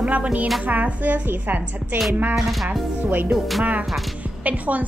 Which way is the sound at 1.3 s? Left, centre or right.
Right.